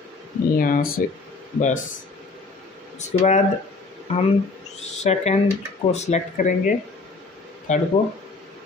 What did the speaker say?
यहाँ से बस। उसके बाद हम सेकंड को सिलेक्ट करेंगे, थर्ड को।